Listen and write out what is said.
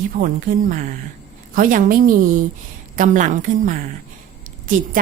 ธิพลขึ้นมา เขายังไม่มีกำลังขึ้นมา จิตใจ